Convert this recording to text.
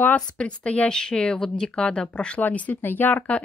Вас предстоящая вот декада прошла действительно ярко,